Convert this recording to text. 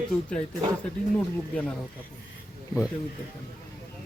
चौथी आहे, त्यांच्यासाठी नोटबुक देणार आहोत आपण त्या विद्यार्थ्यांना.